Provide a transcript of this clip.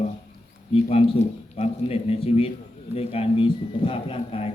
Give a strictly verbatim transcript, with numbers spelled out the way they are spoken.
มีความสุขความสำเร็จในชีวิตด้วยการมีสุขภาพร่างกาย